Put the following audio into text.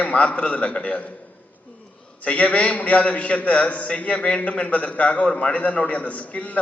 மாத்துறதுல கிடையாது. செய்யவே முடியாத விஷயத்த செய்ய வேண்டும் என்பதற்காக ஒரு மனிதனுடைய அந்த ஸ்கில்லை.